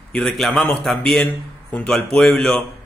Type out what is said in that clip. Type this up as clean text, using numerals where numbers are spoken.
Y reclamamos también, junto al pueblo